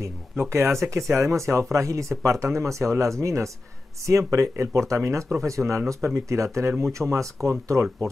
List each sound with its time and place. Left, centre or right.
0.5 s speech: right